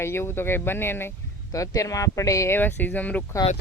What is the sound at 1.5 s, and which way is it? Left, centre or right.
Speech, left.